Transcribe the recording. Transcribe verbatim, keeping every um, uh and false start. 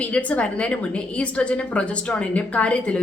Periods വരുന്നതിന് മുന്നേ ഈസ്ട്രജനും പ്രൊജസ്ട്രോണിന്റെയും കാര്യത്തിൽ.